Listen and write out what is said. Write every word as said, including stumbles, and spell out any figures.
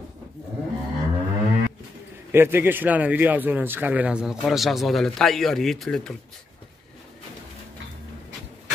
Ertaga shularni video obzorini chiqarib beramiz. Qora shahzodalar tayyor yetilib turibdi.